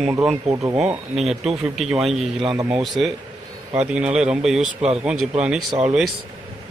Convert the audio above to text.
3 ரூபான்னு போட்டிருக்கோம். நீங்கள் 250க்கு வாங்கிக்கலாம். அந்த மவுஸு பார்த்தீங்கன்னாலே ரொம்ப யூஸ்ஃபுல்லாக இருக்கும். ஜிப்ரானிக்ஸ் ஆல்வேஸ்.